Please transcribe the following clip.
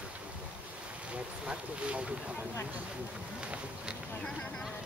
Ja, das mag du wohl.